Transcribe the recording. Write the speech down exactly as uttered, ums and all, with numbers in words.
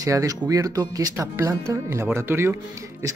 Se ha descubierto que esta planta en laboratorio es